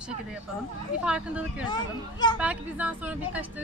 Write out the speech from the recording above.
Şekilde yapalım. Bir farkındalık yaratalım. Belki bizden sonra birkaç